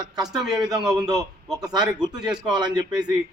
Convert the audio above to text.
కష్టం ఏ విధంగా ఉందో ఒక్కసారి గుర్తు చేసుకోవాలని చెప్పేసి.